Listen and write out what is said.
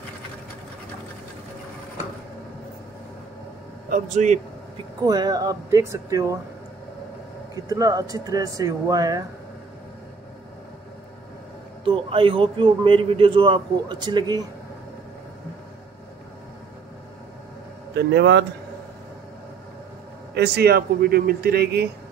अब जो ये पिको है आप देख सकते हो कितना अच्छी तरह से हुआ है। तो I hope you मेरी वीडियो जो आपको अच्छी लगी। धन्यवाद। ऐसी ही आपको वीडियो मिलती रहेगी।